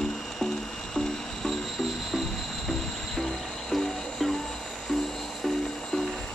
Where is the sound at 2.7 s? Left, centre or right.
Centre.